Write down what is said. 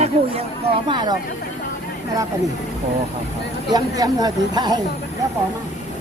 คู่ยังก็ออกมาดอก มารับอันนี้ โอ้ครับครับ เตรียมหน่อยสีไทยแล้วก็ออกมา